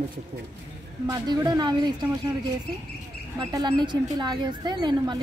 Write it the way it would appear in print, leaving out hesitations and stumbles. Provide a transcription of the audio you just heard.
మర్ది కూడా నా మీద ఇష్టం వచ్చినట్టు చేసి బట్టలన్నీ చింపి లాగేస్తే నేను మళ్ళీ.